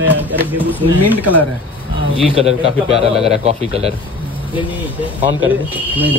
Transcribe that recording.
Mint colour है। ये colour काफ़ी प्यारा लग रहा है, coffee colour. On कर दे।